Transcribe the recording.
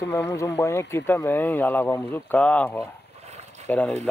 Tomamos um banho aqui também, já lavamos o carro, ó. Esperando ele.